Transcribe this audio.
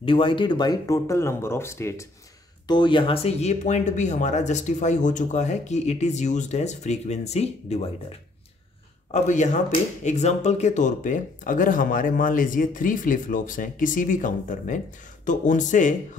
Divided by total number of states. तो यहाँ से ये पॉइंट भी हमारा जस्टिफाई हो चुका है कि it is used as frequency divider. अब यहाँ पे एग्जाम्पल के तौर पे अगर हमारे मान लीजिए 3 फ्लिप फ्लॉप्स हैं किसी भी काउंटर में, तो उनसे